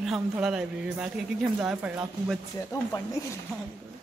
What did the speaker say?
हम थोड़ा लाइब्रेरी में बैठ गए क्योंकि हम ज़्यादा पढ़ाकू बच्चे हैं, तो हम पढ़ने के लिए आ गए।